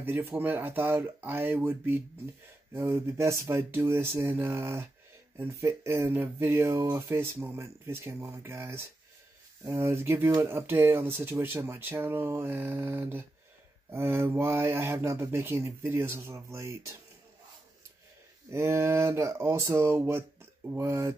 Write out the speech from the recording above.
Video format. I thought I would be, it would be best if I do this in a video face cam moment, guys. To give you an update on the situation on my channel and why I have not been making any videos as of late, and also what